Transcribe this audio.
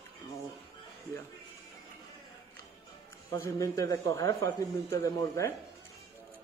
Oh, mira. Fácilmente de coger, fácilmente de morder.